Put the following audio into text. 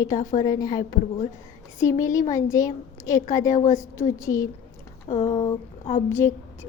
Metaphor आणि हायपरबोल. Simile म्हणजे एखाद्या वस्तूची ऑब्जेक्ट.